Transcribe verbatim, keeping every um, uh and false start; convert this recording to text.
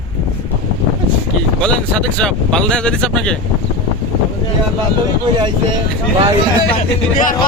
কি বলেন সাদেক সাহেব, ভালো দেখা যাচ্ছে আপনাকে? ভাই।